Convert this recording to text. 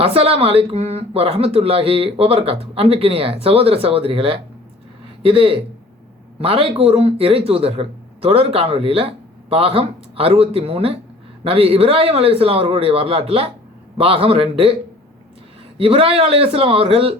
அஸ்ஸலாமு அலைக்கும் வரஹ்மத்துல்லாஹி வபரகாத்து. அன்பிக்கினிய சகோதர சகோதரிகளே, இது மறை கூறும் இறை தூதர்கள் தொடர் காணொலியில் பாகம் 63, நபி இப்ராஹிம் அலைஹிஸ்ஸலாம் அவர்களுடைய வரலாற்றில் பாகம் 2. இப்ராஹிம் அலைஹிஸ்ஸலாம் அவர்கள்